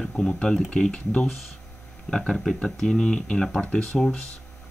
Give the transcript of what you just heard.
Como tal de Cake 2. La carpeta tiene en la parte de source.